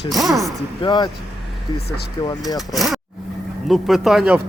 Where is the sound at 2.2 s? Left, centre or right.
Centre.